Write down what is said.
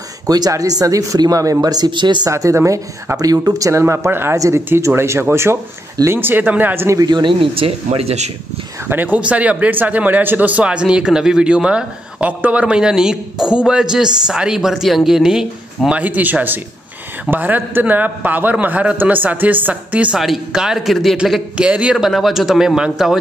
કોઈ ચાર્જિસ નથી, ફ્રીમાં મેમ્બરશીપ છે. સાથે તમે આપણી યુટ્યુબ ચેનલમાં પણ આ જ રીતથી જોડાઈ શકો છો. લિંક છે એ તમને આજની વિડીયોની નીચે મળી જશે. અને ખૂબ સારી અપડેટ સાથે મળ્યા છે દોસ્તો આજની એક નવી વિડીયોમાં. ઓક્ટોબર મહિનાની ખૂબ જ સારી ભરતી અંગેની માહિતી સાથે ભારતના પાવર મહારત્ન સાથે શક્તિશાળી કારકિર્દી એટલે કે કેરિયર બનાવવા જો તમે માંગતા હોય.